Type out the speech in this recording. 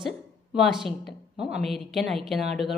Washington. അപ്പം American ഐക്യനാടുകൾ.